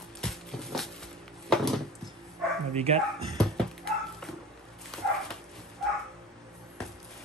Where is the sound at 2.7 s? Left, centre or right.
Centre.